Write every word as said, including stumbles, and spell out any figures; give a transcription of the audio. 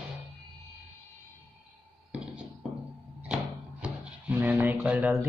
हमने नई कॉइल डाल दी।